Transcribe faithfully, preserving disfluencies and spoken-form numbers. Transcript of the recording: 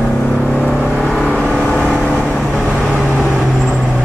(no speech)